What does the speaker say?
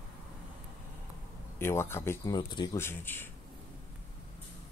Eu acabei com meu trigo, gente.